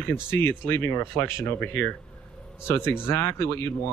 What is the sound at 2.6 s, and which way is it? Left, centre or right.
Speech, left.